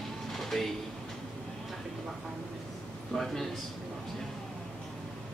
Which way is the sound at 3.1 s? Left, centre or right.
Centre.